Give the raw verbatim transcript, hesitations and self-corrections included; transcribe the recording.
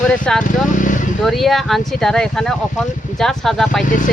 করে চারজন দরিয়া আনছি, তারা এখানে এখন যা সাজা পাইতেছে।